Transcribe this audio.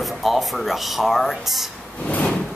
Offer your heart.